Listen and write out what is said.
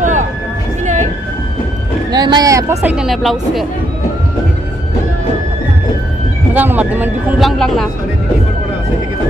नै मायाया फसायदोंनो ब्लाउसखौ मोजां नुमारदोंमोन बिखुं ब्लां ब्लांना।